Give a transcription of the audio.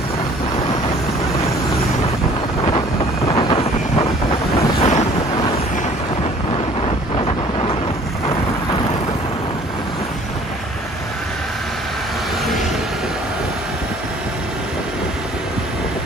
(no speech)